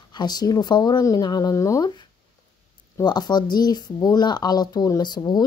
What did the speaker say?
هشيله فورا من على النار وافضيه في بولة على طول، ما اسيبهوش.